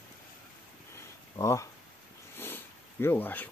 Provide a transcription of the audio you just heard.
Ó. Eu acho.